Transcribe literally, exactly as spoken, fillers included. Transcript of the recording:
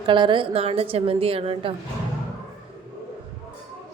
Colour നാടൻ ചമ്മന്തിയാണ് കേട്ടോ.